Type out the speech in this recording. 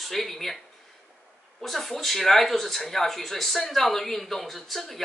水里面，不是浮起来就是沉下去，所以肾脏的运动是这个样。